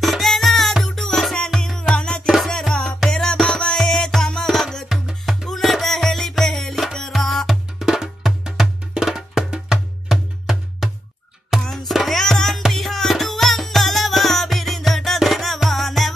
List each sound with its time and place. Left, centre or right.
0.0 s music: centre
1.8 s music: left
2.2 s music: centre
2.7 s music: left
4.8 s music: centre
7.8 s music: centre
11.7 s music: centre